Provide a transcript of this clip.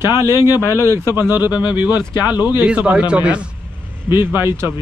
क्या लेंगे भाई लोग 115 रुपए में व्यूअर्स, क्या लोगे 115 में यार? 20, 22, 24। 20, 22, 24।